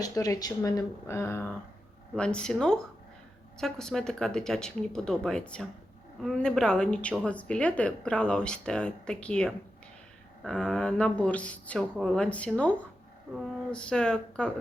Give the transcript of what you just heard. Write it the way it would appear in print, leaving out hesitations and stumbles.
До речі, в мене Лансінох. Ця косметика дитяча мені подобається. Не брала нічого з Віледи, брала ось такий набор з цього Лансінох з